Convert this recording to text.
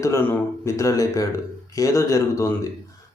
లను నిద్రలేపాడు. ఏదో జరుగుతోంది.